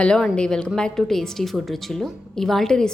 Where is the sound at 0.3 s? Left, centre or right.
Centre.